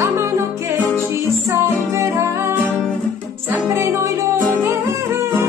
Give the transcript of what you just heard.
La mano che ci salverà, sempre noi loderemo.